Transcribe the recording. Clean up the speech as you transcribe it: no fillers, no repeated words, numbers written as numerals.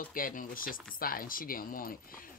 Looked at it and was just deciding she didn't want it.